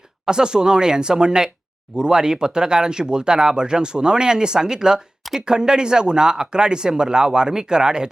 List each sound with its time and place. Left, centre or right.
0.3 s speech: right